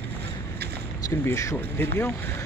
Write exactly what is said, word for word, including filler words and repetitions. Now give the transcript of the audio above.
It's gonna be a short video.